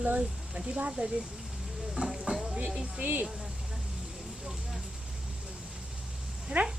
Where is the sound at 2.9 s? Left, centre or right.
Right.